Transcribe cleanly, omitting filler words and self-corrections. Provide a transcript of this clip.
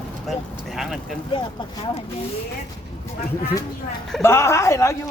เบิ่งไปหางนั่นกัน เรียกปลาขาวให้แม่ บายเราอยู่